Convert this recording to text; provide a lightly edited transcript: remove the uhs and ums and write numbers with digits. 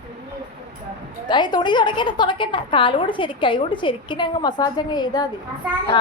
തുണി തുടക്കണ്ട, തുടക്കണ്ട. കാലോട് ശരി, കൈ കൊണ്ട് ശരിക്കും അങ്ങ് മസാജ് അങ്ങ് ചെയ്താൽ മതി.